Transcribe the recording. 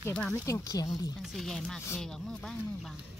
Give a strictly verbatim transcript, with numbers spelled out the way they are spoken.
เก็บว่ามันจังเขียงดี มันสิใหญ่มากใหญ่กว่ามือบางมือบาง